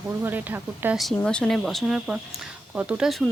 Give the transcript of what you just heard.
ঠাকুর ঘরে ঠাকুরটা সিংহাসনে বসানোর পর কতটা সুন্দর।